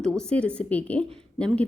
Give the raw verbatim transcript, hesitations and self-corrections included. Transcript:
ದೋಸೆ ರೆಸಿಪಿಗೆ ನಮಗೆ.